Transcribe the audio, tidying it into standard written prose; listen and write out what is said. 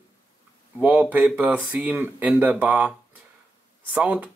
Wallpaper, Theme, Änderbar, Sound.